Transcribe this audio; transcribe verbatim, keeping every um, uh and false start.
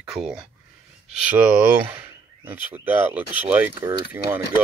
Cool. So that's what that looks like. Or if you want to go.